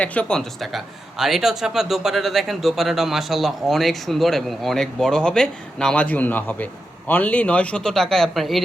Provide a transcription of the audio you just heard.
150 টাকা। আর এটা হচ্ছে আপনার দোপাট্টাটা দেখেন, দোপাট্টাটা মাশাআল্লাহ অনেক সুন্দর এবং অনেক বড় হবে, নামাজি ওড়না হবে। অনলি 900 টাকায় আপনার এই।